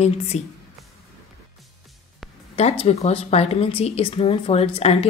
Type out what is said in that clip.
C. That's because vitamin C is known for its